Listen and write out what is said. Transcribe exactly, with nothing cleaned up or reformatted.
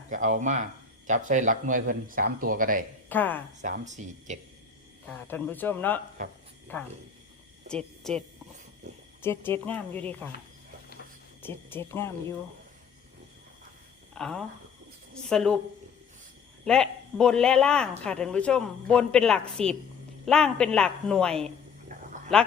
ก็เอามาจับใส่หลักหน่วยเพิ่นสามตัวก็ได้ ค่ะ สามสี่เจ็ด ค่ะท่านผู้ชมเนาะ ครับ ค่ะเจ็ดเจ็ดเจ็ดเจ็ดงามอยู่ดีค่ะเจ็ดเจ็ดงามอยู่เอาสรุป และบนและล่างค่ะท่านผู้ชม บนเป็นหลักสิบล่างเป็นหลักหน่วย หลัก